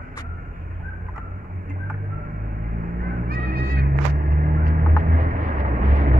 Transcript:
(no speech)